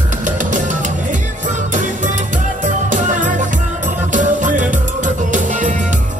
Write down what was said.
It's a picnic back on my.